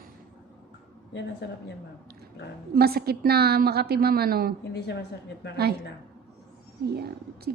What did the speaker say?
Yan, ang sarap yan, ma'am. Promise. Masakit na makati, ma'am, ano? Hindi siya masakit. Makati lang. Ayan. Sige.